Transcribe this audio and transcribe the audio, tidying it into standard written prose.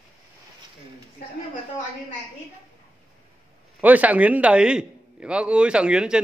Sẵn nhưng mà to như này ít lắm. Ôi, sạ nghiến đầy. Bác ơi, sạ nghiến trên.